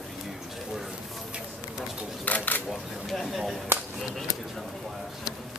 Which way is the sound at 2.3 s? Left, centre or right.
Left.